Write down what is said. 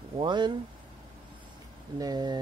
1, and then